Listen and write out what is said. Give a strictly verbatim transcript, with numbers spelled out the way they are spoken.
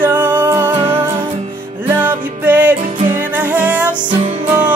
Door. Love you, baby, can I have some more?